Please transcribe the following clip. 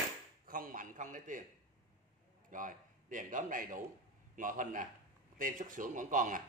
Không mạnh không lấy tiền. Rồi, đèn đóm đầy đủ, ngoại hình nè, tem xuất xưởng vẫn còn nè.